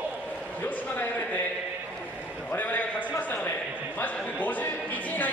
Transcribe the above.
広島が敗れて我々が勝ちましたので、マジック51になり。